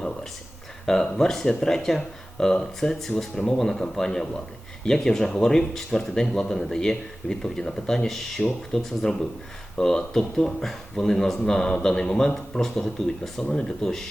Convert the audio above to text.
Версія. Версія третя це цілеспрямована кампанія влади. Як я вже говорив, четвертий день влада не дає відповіді на питання, що хто це зробив. Тобто вони на даний момент просто готують населення для того,